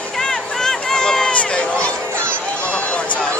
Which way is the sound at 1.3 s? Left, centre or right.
Left.